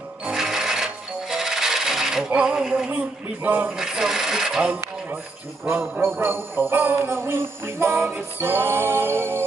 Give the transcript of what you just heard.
Oh, Halloween, we love it so. It's time for us to grow, grow, grow. Oh, Halloween, we love it so.